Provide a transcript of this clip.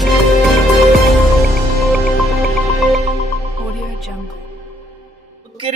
Audio Jungle. Hukkeri.